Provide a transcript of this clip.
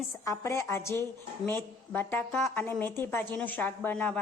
આપણે આજે બટાકા અને મેથી ભાજીનું શાક બનાવવા.